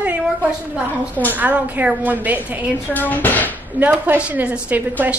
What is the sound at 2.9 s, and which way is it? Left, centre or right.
Speech, left.